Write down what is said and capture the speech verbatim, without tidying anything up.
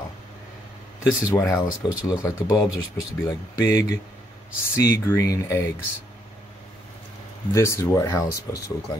This is what Hal is supposed to look like. The bulbs are supposed to be like big sea green eggs. This is what Hal is supposed to look like.